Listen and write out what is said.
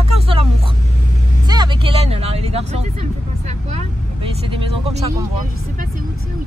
Vacances de l'amour. Tu sais, avec Hélène, là, et les garçons. Tu sais, ça me fait penser à quoi? Mais c'est des maisons comme ça qu'on voit. Je sais pas c'est où, tu sais, où.